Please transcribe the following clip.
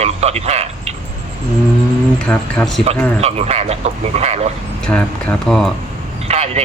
ชอบ15 อืมครับครับ15 ชอบ15นะตก15นะ ครับครับพ่อ ถ้าจะได้